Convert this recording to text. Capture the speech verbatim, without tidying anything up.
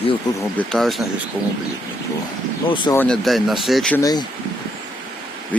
І тут облітаюсь на гірському бліднику. Ну, сьогодні день насичений.